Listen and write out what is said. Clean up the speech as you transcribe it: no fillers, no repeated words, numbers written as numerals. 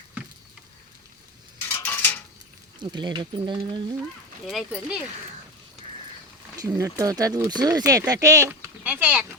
ఇంక లేదా పిండి అందులో? ఏదైపోయింది. చిన్నట్టు అవుతుంది, ఊడ్చు చేతటే. నేను చేయను.